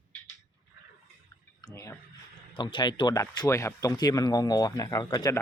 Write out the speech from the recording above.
นี่ครับ ต้องใช้ตัวดัดช่วยครับ ตรงที่มันงอๆนะครับ ก็จะดัด